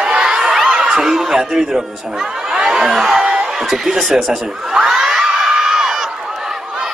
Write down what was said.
제 이름이 안 들리더라고요, 잘. 좀 삐졌어요, 사실.